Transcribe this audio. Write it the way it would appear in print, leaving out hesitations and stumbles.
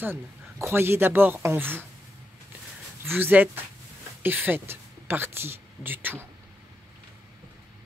Croyez d'abord en vous. Vous êtes et faites partie du tout.